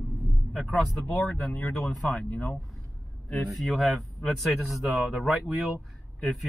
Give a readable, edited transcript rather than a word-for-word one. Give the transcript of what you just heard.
Across the board, then you're doing fine, you know. If you have, let's say this is the right wheel, if